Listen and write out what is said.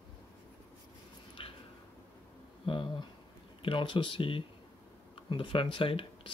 You can also see on the front side it